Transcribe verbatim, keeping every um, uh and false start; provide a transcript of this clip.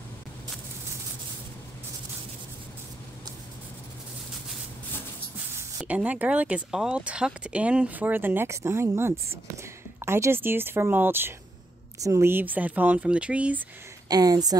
And that garlic is all tucked in for the next nine months. I just used for mulch some leaves that had fallen from the trees and some